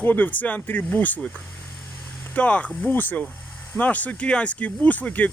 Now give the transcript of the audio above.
Ходив в центрі буслик. Птах, бусел. Наш сокирянський буслик.